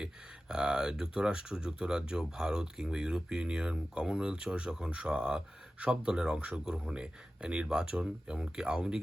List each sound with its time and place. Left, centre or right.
0.0 s speech: centre